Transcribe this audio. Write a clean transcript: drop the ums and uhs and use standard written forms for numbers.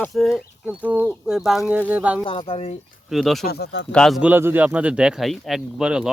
আছে কিন্তু ওই বাঙে যে বাং তাড়াতাড়ি। প্রিয় দর্শক, গাছগুলা যদি আপনাদের দেখাই একবারে।